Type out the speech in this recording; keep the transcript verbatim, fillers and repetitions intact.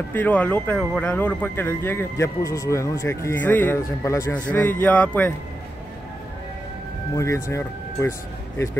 Pido a López Obrador pues que le llegue. Ya puso su denuncia aquí en, sí, atrás, en Palacio Nacional. Sí, ya pues. Muy bien, señor. Pues.